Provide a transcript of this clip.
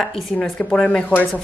Y si no es que ponen mejores.